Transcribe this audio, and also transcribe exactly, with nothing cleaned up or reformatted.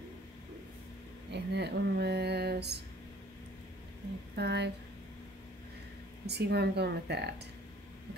And that one was five. You see where I'm going with that.